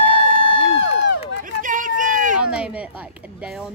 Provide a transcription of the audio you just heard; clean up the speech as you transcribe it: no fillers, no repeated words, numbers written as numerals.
I'll name it like Dale.